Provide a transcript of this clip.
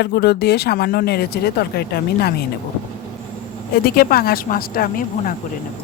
গুঁড়ো দিয়ে সামান্য নেড়েচেড়ে তরকারিটা আমি নামিয়ে নেব। এদিকে পাঙাশ মাছটা আমি ভুনা করে নেব।